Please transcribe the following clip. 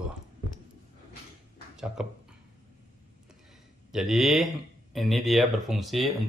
Cakep. Jadi ini dia berfungsi.